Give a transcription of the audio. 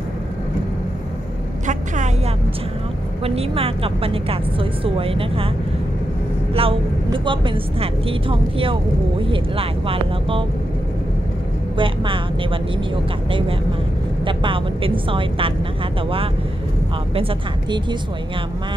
ทักทายยามเช้า วันนี้มากับบรรยากาศสวยๆนะคะ เรานึกว่าเป็นสถานที่ท่องเที่ยวโอ้โหเห็นหลายวันแล้วก็ แวะมาในวันนี้มีโอกาสได้แวะมา แต่เปล่ามันเป็นซอยตันนะคะ แต่ว่า เป็นสถานที่ที่สวยงามมาก